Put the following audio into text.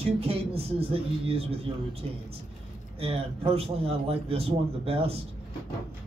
Two cadences that you use with your routines. And personally, I like this one the best.